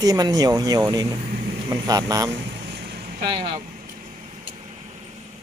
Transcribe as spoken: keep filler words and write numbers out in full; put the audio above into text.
ที่มันเหี่ยวเหี่ยวนี่ มันขาดน้ำ ใช่ครับ